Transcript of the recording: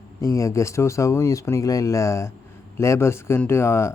நீங்கள் guest ஹவுஸாகவும் use பண்ணிக்கலாம், இல்லை லேபர்ஸ்க்குன்ட்டு.